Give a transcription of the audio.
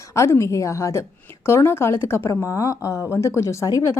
அது மிகையாகாது. கொரோனா காலத்துக்கு அப்புறமா வந்து கொஞ்சம் சரிவில் தான்.